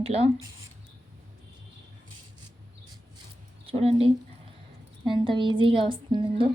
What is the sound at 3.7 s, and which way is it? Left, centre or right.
A woman's voice, right.